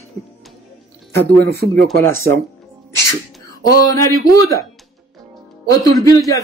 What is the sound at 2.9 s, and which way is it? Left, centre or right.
Sneeze, centre.